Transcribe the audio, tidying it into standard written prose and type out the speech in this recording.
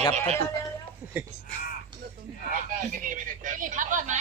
ครับ พี่พักก่อนไหม